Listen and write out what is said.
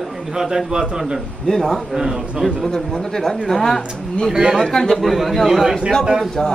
ఎన్ని సంవత్సరాల నుంచి పోస్తా ఉంటాడు? నేనా? ఒక సంవత్సరం. మొదటేడా? నీ నమస్కారం చెప్పు. చిన్నప్పటి నుంచా?